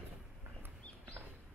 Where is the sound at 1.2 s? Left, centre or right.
Right.